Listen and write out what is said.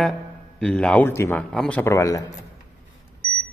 La última, vamos a probarla.